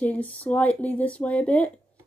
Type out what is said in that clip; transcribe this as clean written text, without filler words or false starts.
Slightly this way a bit.